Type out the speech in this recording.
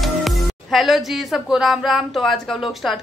Hello जी, सबको राम राम। तो आज का व्लॉग स्टार्ट।